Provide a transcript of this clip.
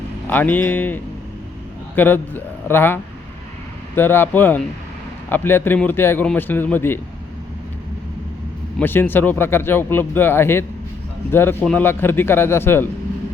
आणि करत राहा. तर आपण आपल्या त्रिमूर्ती ॲग्रो मशिनरीजमध्ये मशीन सर्व प्रकारच्या उपलब्ध आहेत. जर कोणाला खरेदी करायचं असेल.